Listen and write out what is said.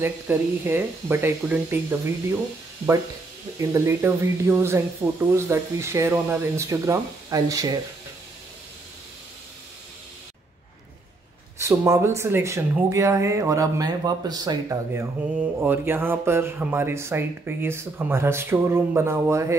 Select करी है, but I couldn't take the video, but in the later videos and photos that we share on our Instagram I will share. So marble selection हो गया है और अब मैं वापस साइट आ गया हूँ और यहाँ पर हमारी साइट पे ये सब हमारा स्टोर रूम बना हुआ है।